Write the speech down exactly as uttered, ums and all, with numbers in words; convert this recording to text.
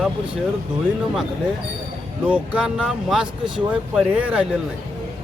कोल्हापूर शहर धुळीनं माखले, लोकांना मास्कशिवाय पर्याय राहिलेला नाही.